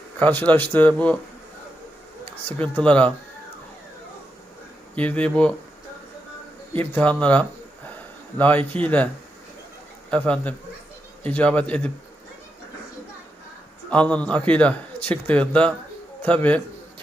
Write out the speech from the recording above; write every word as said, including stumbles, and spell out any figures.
Karşılaştığı bu sıkıntılara, girdiği bu imtihanlara layıkıyla efendim icabet edip alnının akıyla çıktığında tabi.